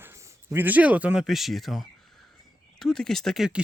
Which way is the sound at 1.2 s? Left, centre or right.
Centre.